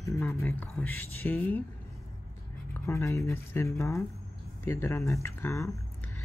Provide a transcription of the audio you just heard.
Mamy kości. Kolejny symbol, biedroneczka.